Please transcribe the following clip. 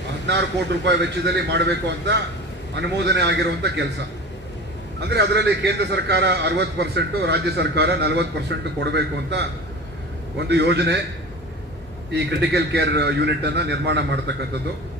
16 ಕೋಟಿ ರೂಪಾಯಿ ವೆಚ್ಚದಲ್ಲಿ ಮಾಡಬೇಕು ಅಂತ ಅನುಮೋದನೆ ಆಗಿರುವಂಥ ಕೆಲಸ. ಅಂದರೆ ಅದರಲ್ಲಿ ಕೇಂದ್ರ ಸರ್ಕಾರ 60%, ರಾಜ್ಯ ಸರ್ಕಾರ 40% ಕೊಡಬೇಕು ಅಂತ ಒಂದು ಯೋಜನೆ ಈ critical care unit ಅನ್ನು ನಿರ್ಮಾಣ ಮಾಡ್ತಕ್ಕಂಥದ್ದು.